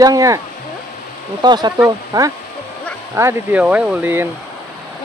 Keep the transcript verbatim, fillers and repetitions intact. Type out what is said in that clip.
Nya. Entos satu, hah? Ah, di dieu we ulin.